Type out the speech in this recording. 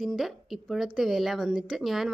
ഇതിന്റെ ഇപ്പോഴത്തെ വില വന്നിട്ട് ഞാൻ